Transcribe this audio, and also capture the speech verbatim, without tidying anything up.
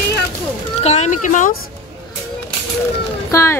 कहाँ है Mickey mouse, कहाँ है?